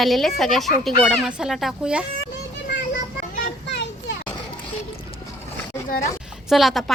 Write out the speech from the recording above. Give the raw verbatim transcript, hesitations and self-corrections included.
आलेले सगळ्यात शेवटी गोडा मसाला टाकूया. चला आता.